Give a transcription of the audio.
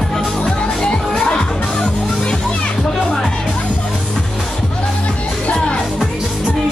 5秒前。3、2。